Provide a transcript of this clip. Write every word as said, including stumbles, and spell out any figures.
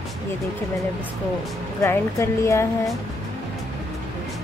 ये देखिए मैंने अब इसको ग्राइंड कर लिया है।